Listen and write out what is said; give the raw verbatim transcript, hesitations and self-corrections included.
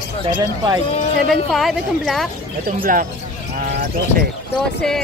seven five. seven five. Itong black? Itong black, ah, dose. dose.